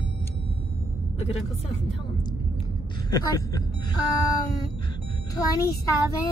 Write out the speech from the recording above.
Look at Uncle Seth and tell him. 27.